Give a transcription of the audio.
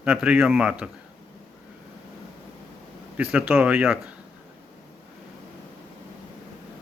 На прийом маток. Після того, як